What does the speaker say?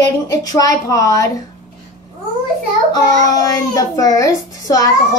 Getting a tripod on the first, so I can hold.